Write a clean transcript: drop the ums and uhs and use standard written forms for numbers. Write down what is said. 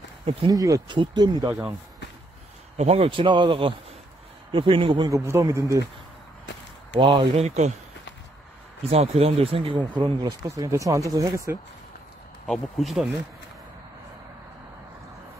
분위기가 좆됩니다, 그냥. 방금 지나가다가 옆에 있는 거 보니까 무덤이던데, 와, 이러니까 이상한 괴담들 생기고 그러는구나 싶었어요. 그냥 대충 앉아서 해야겠어요. 아, 뭐 보이지도 않네.